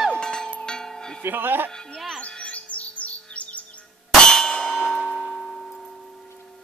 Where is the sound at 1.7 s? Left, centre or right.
Centre.